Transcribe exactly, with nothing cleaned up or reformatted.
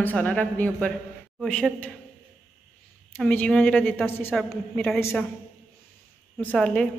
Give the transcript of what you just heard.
सालन रखदी उप्पर। गोश्त अम्मी जी उ'नें जेह्ड़ा दित्ता सी सब मेरा हिस्सा, मसाले।